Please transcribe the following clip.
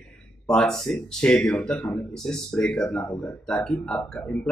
5 से 6 दिनों तक हमें इसे स्प्रे करना होगा ताकि आपका।